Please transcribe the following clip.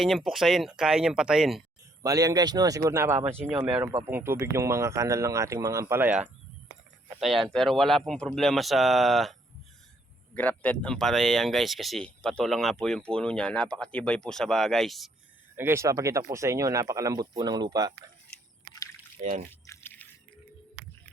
Niyang puksain, kaya niyang patayin. Bali yan guys, no, siguro napapansin nyo, meron pa pong tubig yung mga kanal ng ating mga ampalaya. At ayan, pero wala pong problema sa grafted ampalaya yan guys kasi patola nga po yung puno niya. Napakatibay po sa baha guys. Ayan guys, papakita ko po sa inyo, napakalambot po ng lupa. Ayan.